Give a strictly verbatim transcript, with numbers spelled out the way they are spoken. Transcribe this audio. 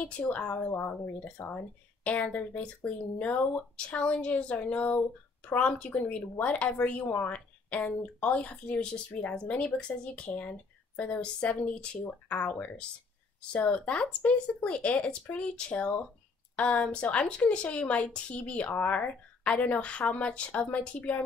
Two hour long readathon, and there's basically no challenges or no prompt. You can read whatever you want, and all you have to do is just read as many books as you can for those seventy-two hours. So that's basically it. It's pretty chill. Um, so I'm just gonna show you my T B R. I don't know how much of my T B R